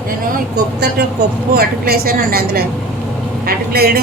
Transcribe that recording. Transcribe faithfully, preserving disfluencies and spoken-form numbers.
నేను ఈ కొప్పుతో కొప్పు అటుకులు వేసానండి. అందులో అటుకులు వేయడం.